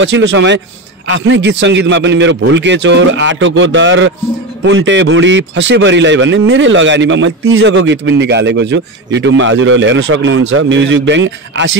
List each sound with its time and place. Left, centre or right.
0.0 s a man's voice: right